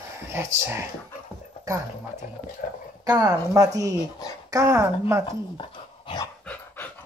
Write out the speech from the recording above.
Lecce, calmati, calmati, calmati.